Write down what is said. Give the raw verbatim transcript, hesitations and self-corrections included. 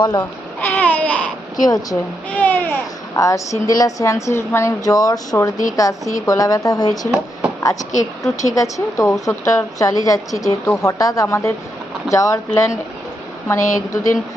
বলো, কি হয়েছে? আর সিন্দিলা শ্রেয়াংশীর মানে জ্বর, সর্দি, কাশি, গলা ব্যথা হয়েছিল, আজকে একটু ঠিক আছে। তো ওষুধটা চালিয়ে যাচ্ছি, যেহেতু হঠাৎ আমাদের যাওয়ার প্ল্যান, মানে এক দুদিন।